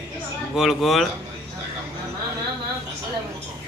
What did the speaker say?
ગોળ ગોળ.